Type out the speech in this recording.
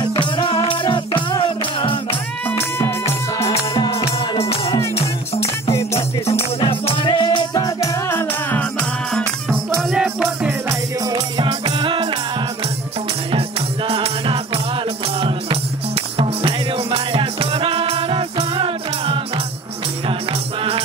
16 र 17मा। बत्तीस मुला परेछ गालामा, कसले पोते लगाइदियो गालामा, माया सम्झना पल पलमा, लगाइदेऊ माया 16 र 17मा।